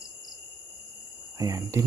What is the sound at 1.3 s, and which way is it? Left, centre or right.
Speech, centre.